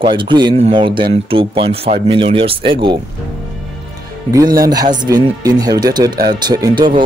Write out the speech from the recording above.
Quite green more than 2.5 million years ago. Greenland has been inhabited at intervals.